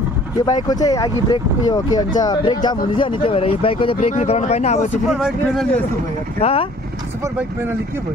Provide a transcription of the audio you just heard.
यो बाइकको चाहिँ अघि ब्रेक यो के भन्छ ब्रेक जाम हुँदैछ, अनि त्यो भएर यो बाइकको चाहिँ ब्रेक पनि बनाउनु पाइनँ। अब चाहिँ super bike penalty यस्तो भयो। Super bike penalty के भयो?